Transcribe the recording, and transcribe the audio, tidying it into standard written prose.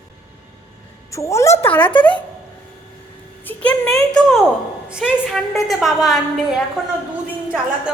চলো তাড়াতাড়ি, চিকেন নেই তো, সেই সানডেতে বাবা আনবে, এখনো দুদিন চালাতে।